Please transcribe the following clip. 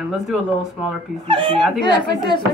Let's do a little smaller piece. I think that piece is too